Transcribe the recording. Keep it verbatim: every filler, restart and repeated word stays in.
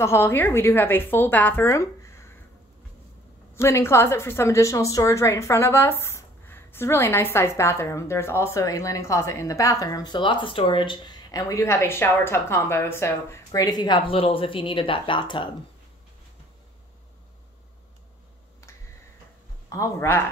The hall here, we do have a full bathroom, linen closet for some additional storage right in front of us. This is really a nice sized bathroom. There's also a linen closet in the bathroom, so lots of storage. And we do have a shower tub combo, so great if you have littles if you needed that bathtub. All right.